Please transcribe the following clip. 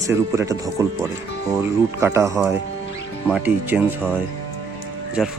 উপরে একটা ধকল পড়ে, ওর রুট কাটা হয়, মাটি চেঞ্জ হয়, যার।